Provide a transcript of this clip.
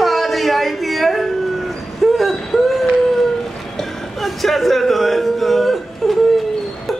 आज ही आई थी। अच्छे से दो इसको।